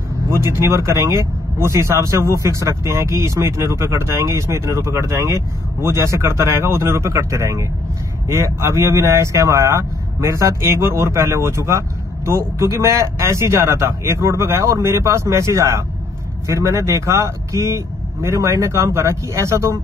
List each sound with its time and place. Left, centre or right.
0.3 s a man's voice: right